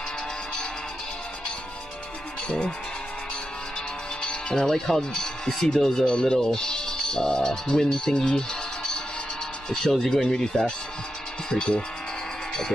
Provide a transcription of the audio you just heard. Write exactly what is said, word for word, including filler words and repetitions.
Okay. And I like how you see those uh, little uh, wind thingy. It shows you're going really fast. It's pretty cool. Okay.